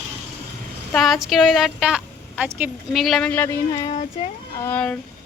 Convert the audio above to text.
তা আজকের ওয়েদারটা আজকে মেঘলা মেঘলা দিন হয়ে আছে আর।